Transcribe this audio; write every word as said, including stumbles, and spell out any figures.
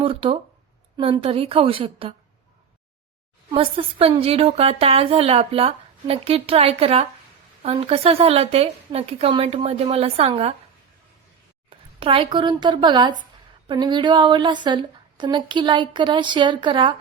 मुरतो, नंतरही खाऊ शकता. मस्त स्पंजी ढोकळा तयार झाला आपला. नक्की ट्राय करा आणि कसा झाला ते नक्की कमेंटमध्ये मला सांगा. ट्राय करून तर बघाच, पण व्हिडिओ आवडला असेल तर नक्की लाईक करा, शेअर करा.